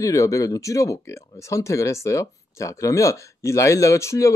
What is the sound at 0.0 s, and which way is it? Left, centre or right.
Speech, left.